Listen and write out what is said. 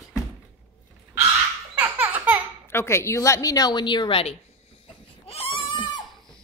Okay, you let me know when you're ready.